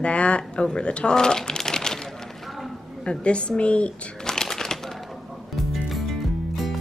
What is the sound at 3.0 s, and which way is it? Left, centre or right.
Speech, left.